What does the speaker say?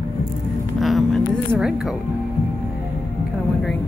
And this is a red coat. Kind of wondering.